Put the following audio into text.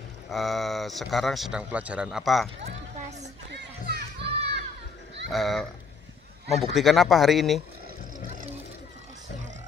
Sekarang sedang pelajaran apa? Membuktikan apa hari ini?